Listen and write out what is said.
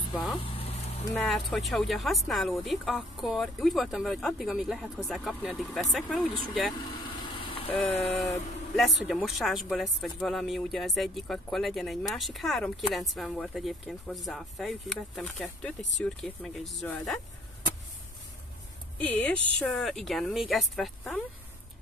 Mert hogyha ugye használódik, akkor úgy voltam vele, hogy addig, amíg lehet hozzá kapni, addig veszek, mert úgyis ugye lesz, hogy a mosásba lesz, vagy valami, ugye az egyik, akkor legyen egy másik. 3,90 volt egyébként hozzá a fej, úgyhogy vettem kettőt, egy szürkét, meg egy zöldet. És igen, még ezt vettem.